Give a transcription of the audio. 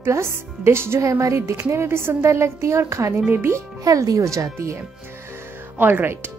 Plus dish जो है हमारी दिखने में भी सुंदर लगती है और खाने में भी हेल्दी हो जाती है। All right.